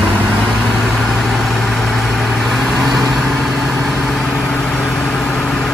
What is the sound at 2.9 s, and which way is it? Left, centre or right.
Vehicle, centre.